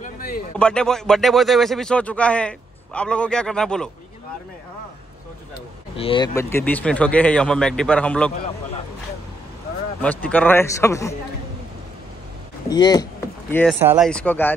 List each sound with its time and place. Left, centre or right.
0.0 s a sound: left
0.6 s speech: centre
5.9 s speech: centre
10.0 s a man's voice: centre
12.6 s speech: centre